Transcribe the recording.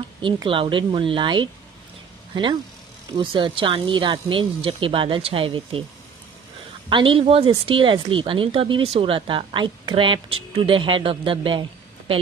इन clouded moonlight, है ना, उस चांदनी रात में जबकि बादल छाए हुए थे। Anil was still asleep. Anil तो अभी भी सो रहा था। I crept to the head of the bed.